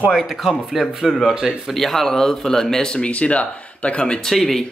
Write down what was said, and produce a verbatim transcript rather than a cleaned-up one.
Tror jeg ikke, der kommer flere flyttevlogs af, fordi jeg har allerede fået lavet en masse, som I kan se der. Der kommer et tv.